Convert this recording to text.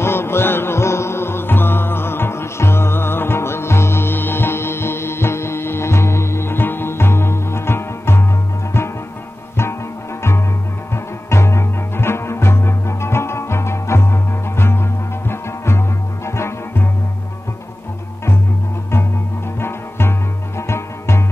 بھروسہ خوشاں منی۔